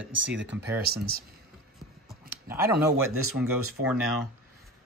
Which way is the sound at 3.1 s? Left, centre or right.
Right.